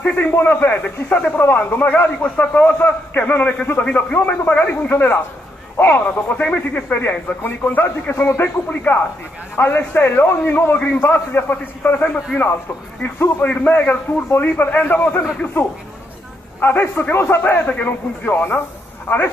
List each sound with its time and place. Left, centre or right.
0.0 s speech: left
16.6 s speech: left